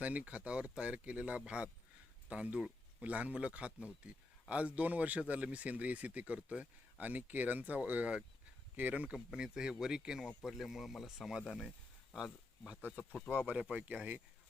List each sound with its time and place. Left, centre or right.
0.0 s a man's voice: right
9.1 s a man's voice: centre